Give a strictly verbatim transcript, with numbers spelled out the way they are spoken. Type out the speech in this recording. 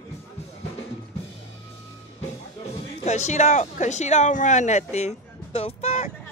Cause she don't, cause she don't run nothing. The fuck?